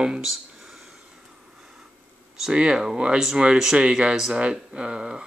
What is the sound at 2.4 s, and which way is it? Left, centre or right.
Speech, centre.